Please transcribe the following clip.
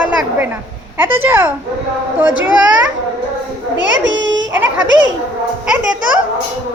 লাগবে না। এত তোজো বেবি, এনে খাবি? এ দে তো।